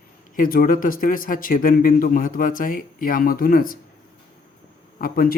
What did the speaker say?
हे जोडत असतेवेळेस हा छेदनबिंदू महत्त्वाचा आहे. यामधूनच आपण जे